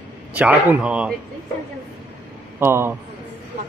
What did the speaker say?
加工厂啊。对，像这样子。啊。